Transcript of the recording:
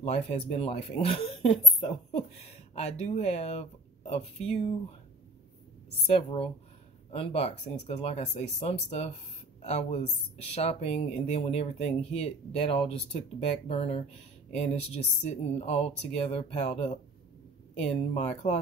Life has been lifing. So I do have a few, several unboxings, because like I say, some stuff I was shopping and then when everything hit, that all just took the back burner and it's just sitting all together piled up in my closet.